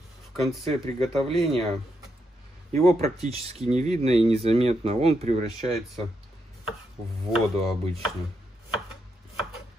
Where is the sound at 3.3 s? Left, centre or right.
Right.